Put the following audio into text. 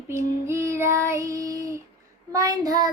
পিঞ্জিরাই বাইন্ধা।